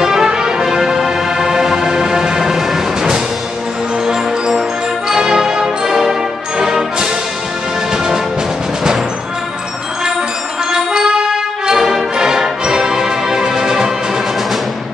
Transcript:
(no speech)